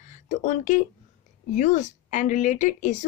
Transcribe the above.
तो उनके use and related issue.